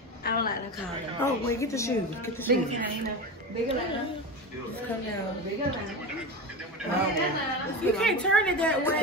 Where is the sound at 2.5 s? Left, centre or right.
Right.